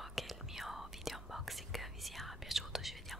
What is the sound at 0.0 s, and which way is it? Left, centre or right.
Whispering, centre.